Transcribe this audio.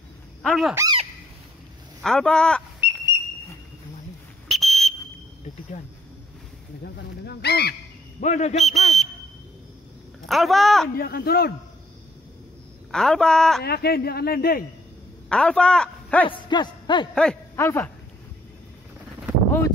Alfa. Alfa. Deg-degan. Menegangkan, menegangkan. Menegangkan. Alfa. Dia akan turun. Alfa. Saya yakin dia akan landing. Alfa. Hei. Gas, gas. Hei. Hei. Alfa. Oh.